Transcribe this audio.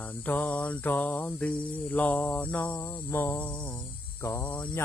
Nrog nrog ntws los noj mov, kom nyaj.